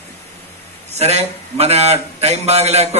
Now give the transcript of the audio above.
సరే, మన టైం బాగలేక.